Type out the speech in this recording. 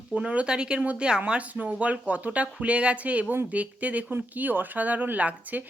15 তারিখের মধ্যে আমার স্নোবল কতটা খুলে গেছে এবং দেখতে দেখুন কি অসাধারণ লাগছে।